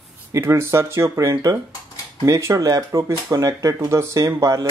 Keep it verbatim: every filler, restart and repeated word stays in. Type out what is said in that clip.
It will search your printer. Make sure laptop is connected to the same wireless.